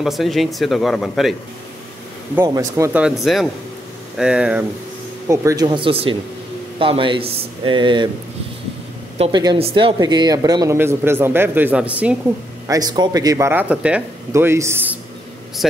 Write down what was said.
Bastante gente cedo agora, mano. Pera aí. Bom, mas como eu tava dizendo, pô, perdi o raciocínio. Tá, mas... Então peguei a Amstel, peguei a Brahma no mesmo preço da Ambev, 2,95. A Skol peguei barato até, 2,75.